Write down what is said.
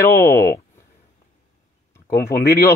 Confundir yo.